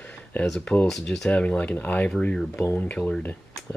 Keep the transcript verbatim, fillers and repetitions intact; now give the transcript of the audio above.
as opposed to just having like an ivory or bone colored.